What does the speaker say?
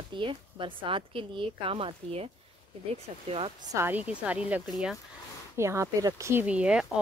आती है, बरसात के लिए काम आती है। ये देख सकते हो आप, सारी की सारी लकड़ियाँ यहाँ पे रखी हुई है।